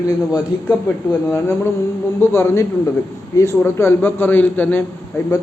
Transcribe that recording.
നിന്ന് വധിക്കപ്പെട്ടു എന്നതാണ് നമ്മൾ മുമ്പ് പറഞ്ഞിട്ടുണ്ടത്. ഈ സൂറത്തു അൽ-ബഖറയിൽ തന്നെ.